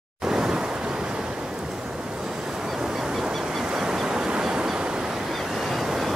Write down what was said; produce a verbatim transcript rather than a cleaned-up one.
(no speech)